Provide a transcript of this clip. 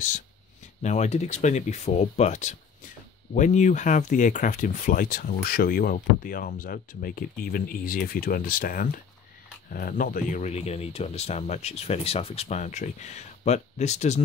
Now, I did explain it before, but when you have the aircraft in flight, I will show you, I'll put the arms out to make it even easier for you to understand. Not that you're really going to need to understand much, it's fairly self-explanatory. But this does